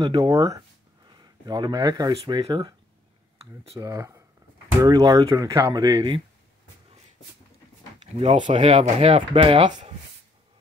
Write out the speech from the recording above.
The door, the automatic ice maker. It's very large and accommodating. We also have a half bath.